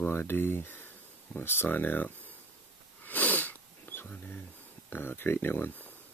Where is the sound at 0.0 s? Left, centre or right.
Left.